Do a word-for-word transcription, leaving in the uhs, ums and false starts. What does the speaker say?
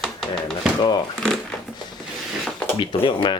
อ่าแล้วก็ บิดตัวนี้ออกมา